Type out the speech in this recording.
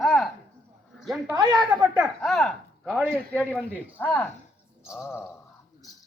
என் தாயாகப்பட்ட காளியை தேடி வந்தேன்.